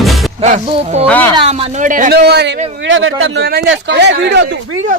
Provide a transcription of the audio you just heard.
డబ్బు పోనీరా మనోడే. నువ్వు వీడియో పెడతాం, నువ్వేమేం చేసుకో. వీడియో వద్దు, వీడియో.